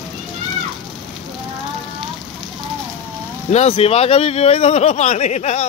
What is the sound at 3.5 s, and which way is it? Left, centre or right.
Speech, left.